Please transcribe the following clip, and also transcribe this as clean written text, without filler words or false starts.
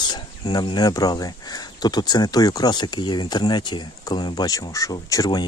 Не брали. Тобто це не той окрас, який є в інтернеті, коли ми бачимо, що червоні.